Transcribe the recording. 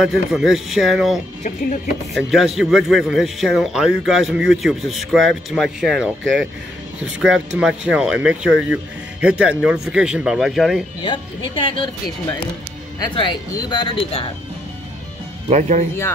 From his channel. And Jesse Ridgway from his channel. All you guys from YouTube, subscribe to my channel, okay? Subscribe to my channel and make sure you hit that notification bell, right, Johnny? Yep, hit that notification button. That's right, you better do that. Right, Johnny? Yeah.